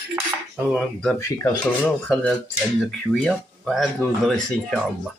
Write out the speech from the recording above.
نغطيها بشي كاسرونه ونخليها تعلك شوية وعاد ندريسي ان شاء الله.